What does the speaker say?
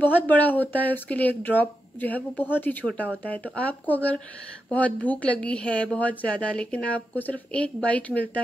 बहुत बड़ा होता है उसके लिए एक ड्रॉप जो है वो बहुत ही छोटा होता है। तो आपको अगर बहुत भूख लगी है बहुत ज़्यादा, लेकिन आपको सिर्फ एक बाइट मिलता।